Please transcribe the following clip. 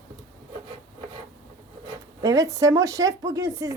Evet, Semo Şef bugün siz.